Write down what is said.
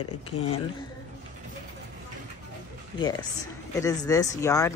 Again. Yes, it is this yard.